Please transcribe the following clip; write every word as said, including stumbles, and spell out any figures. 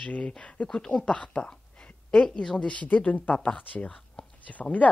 Écoute, on part pas. Et ils ont décidé de ne pas partir. C'est formidable.